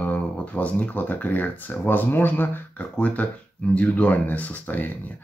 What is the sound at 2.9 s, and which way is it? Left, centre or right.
Speech, left.